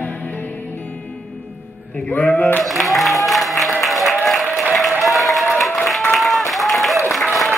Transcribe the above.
Thank you very much.